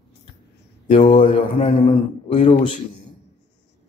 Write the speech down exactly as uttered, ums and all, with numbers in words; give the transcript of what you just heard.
여호와여, 하나님은 의로우시니.